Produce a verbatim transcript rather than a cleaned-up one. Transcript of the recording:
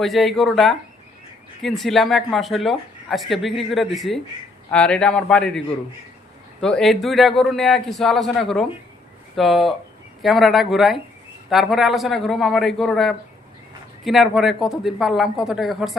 ওই যে এই গরুটা কিনছিলাম এক মাস হইলো, আজকে বিক্রি করে দিছি। আর এটা আমার বাড়িরই গরু। তো এই দুইটা গরু নিয়ে কিছু আলোচনা করুম। তো ক্যামেরাটা ঘুরাই, তারপরে আলোচনা করুম আমার এই গরুটা কেনার পরে কতদিন পারলাম, কত টাকা খরচা।